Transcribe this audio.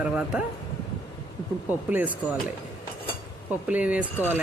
తర్వాత ఇప్పుడు పప్పులు వేసుకోవాలి. పప్పులు ఏం వేసుకోవాలి?